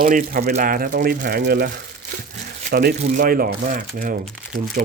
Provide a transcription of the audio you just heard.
ต้องรีบทำเวลานะต้องรีบหาเงินแล้ว ตอนนี้ทุนร่อยหล่อมากนะครับผมทุนจม